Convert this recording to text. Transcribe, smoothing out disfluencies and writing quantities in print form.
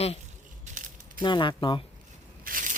น่ารักเนาะ